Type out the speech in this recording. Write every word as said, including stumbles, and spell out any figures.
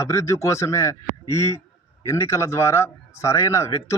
అభివృద్ధి కోసమే ఈ ఎన్నికల ద్వారా సరైన వ్యక్తులు.